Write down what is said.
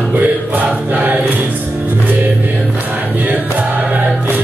Бы повторить, времена не торопить.